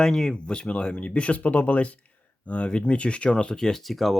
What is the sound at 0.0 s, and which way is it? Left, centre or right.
Speech, centre.